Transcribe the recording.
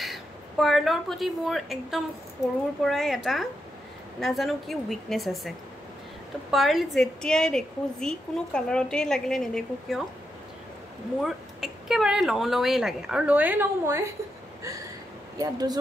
পাৰ্লৰ প্ৰতি মোৰ একদম সৰুৰ পৰাই এটা নাজানো কি উইকনেছ আছে। তো পাৰ্ল যেতিয়াই দেখোঁ, যিকোনো কালাৰতেই লাগিলে নেদেখোঁ কিয়, মোৰ একেবাৰে লওঁ লওঁৱেই লাগে আৰু লৈয়ে লওঁ মই। ইয়াত দুযোৰ।